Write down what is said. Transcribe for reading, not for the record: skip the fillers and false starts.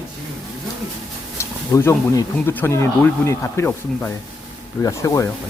의정부니 동두천이니 놀부니 다 필요 없습니다. 예. 여기가 최고예요.